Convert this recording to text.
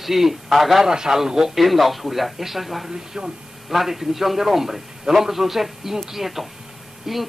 Si agarras algo en la oscuridad, esa es la religión, la definición del hombre. El hombre es un ser inquieto.